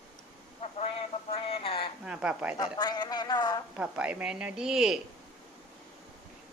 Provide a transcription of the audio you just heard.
ആ പപ്പായ തരാം. പപ്പായ മേനോടി.